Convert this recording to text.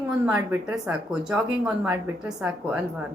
ಒಂದು ಮಾಡಿಬಿಟ್ರೆ ಸಾಕು, ಜಾಗಿಂಗ್ ಒಂದು ಮಾಡಿಬಿಟ್ರೆ ಸಾಕು ಅಲ್ವಾ?